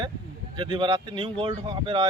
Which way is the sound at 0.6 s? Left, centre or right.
Centre.